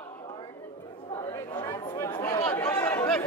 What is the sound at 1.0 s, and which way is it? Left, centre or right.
Chatter, centre.